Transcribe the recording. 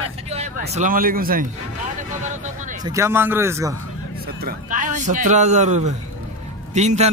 अस्सलाम वालेकुम साईं। क्या मांग रहे हो इसका? 17,000 रुपये। 3 था।